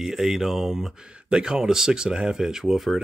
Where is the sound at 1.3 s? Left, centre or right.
Centre.